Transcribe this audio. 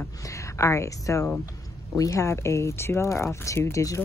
All right, so we have a $2 off 2 digital.